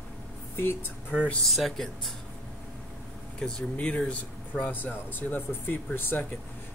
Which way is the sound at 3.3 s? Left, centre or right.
Centre.